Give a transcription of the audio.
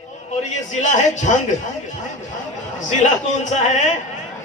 और ये जिला है झंग। जिला कौन सा है?